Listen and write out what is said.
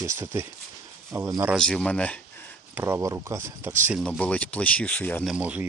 Чистити. Але наразі в мене права рука так сильно болить плечі, що я не можу.